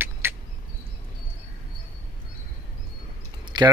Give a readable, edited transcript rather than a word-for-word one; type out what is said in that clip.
क्या?